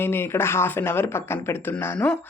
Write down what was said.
నేను ఇక్కడ half an hour పక్కన పెడుతున్నాను.